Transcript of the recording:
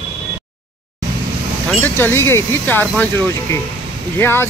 ठंड चली गई थी 4-5 रोज की, ये आज।